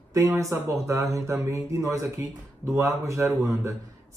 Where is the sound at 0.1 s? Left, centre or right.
Right.